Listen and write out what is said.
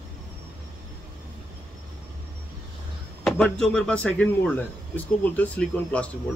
But जो मेरे पास second mould है इसको बोलते हैं silicon plastic mould.